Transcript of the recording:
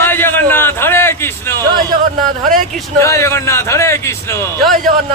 Joy Jagannath Hare Krishna. Joy Jagannath Hare Krishna. Joy Jagannath Hare Krishna. Joy Jagannath.